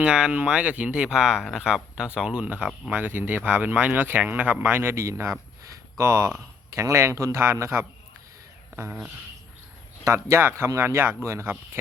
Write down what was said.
งานไม้กระถินเทพานะครับ ทั้งสองรุ่นนะครับ ไม้กระถินเทพาเป็นไม้เนื้อแข็งนะครับ ไม้เนื้อดีนะครับ ก็แข็งแรงทนทานนะครับ ตัดยากทำงานยากด้วยนะครับ